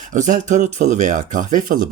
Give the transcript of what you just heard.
Özel tarot falı veya kahve falı.